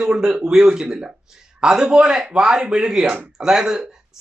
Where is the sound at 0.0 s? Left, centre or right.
Centre.